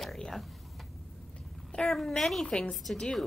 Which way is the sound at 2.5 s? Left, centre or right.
Left.